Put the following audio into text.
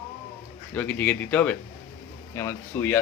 এবার কি ঢেকে দিতে হবে? আমাদের সুই।